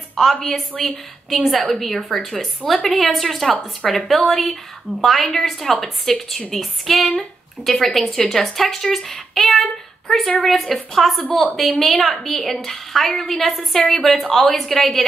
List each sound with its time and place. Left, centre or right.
0.1 s a woman's voice: centre